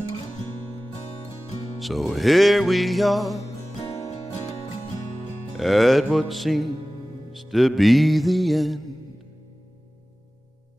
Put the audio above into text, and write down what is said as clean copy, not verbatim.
So here we are at what seems to be the end.